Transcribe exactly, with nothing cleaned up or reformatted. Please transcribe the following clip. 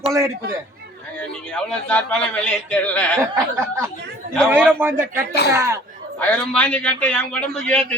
கொள்ளையடிப்பது? ஏங்க, நீங்க எவ்வளவு சாப்பிட்டாலும் வெளியே தெரியல. இந்த வைரம் பாய்ந்த கட்டடை. ஆயிரம் பாஞ்சு கட்ட என் உடம்புக்கு ஏத்து.